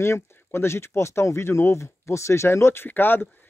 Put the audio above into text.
Quando a gente postar um vídeo novo, você já é notificado.